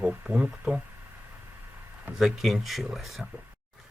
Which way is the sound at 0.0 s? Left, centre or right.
Centre.